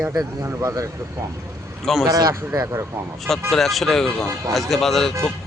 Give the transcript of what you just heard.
হাটের ধানের বাজার একটু কম। কম হয়েছে। 100 টাকা করে কম আছে। শতকরা 100 টাকা করে কম। আজকে বাজারে খুব।